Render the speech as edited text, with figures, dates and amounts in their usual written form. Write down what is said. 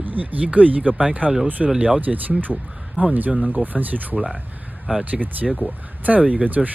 一个一个掰开揉碎了了解清楚，然后你就能够分析出来，这个结果。再有一个就是。